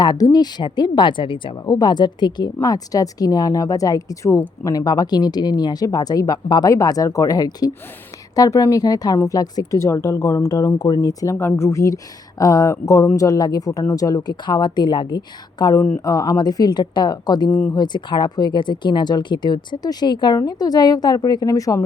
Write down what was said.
দাদুনের সাথে বাজারে যাওয়া, ও বাজার থেকে মাছ টাছ কিনে আনা বা যাই কিছু মানে বাবা কিনে টিনে নিয়ে আসে, বাবাই বাজার করে আর কি। তারপর আমি এখানে থার্মোফ্লাক্সে একটু জল টল গরম টরম করে নিচ্ছিলাম, কারণ রুহির গরম জল লাগে, ফোটানো জল ওকে খাওয়াতে লাগে, কারণ আমাদের ফিল্টারটা কদিন হয়েছে খারাপ হয়ে গেছে, কেনা জল খেতে হচ্ছে, তো সেই কারণে। তো যাই হোক, তারপর এখানে আমি।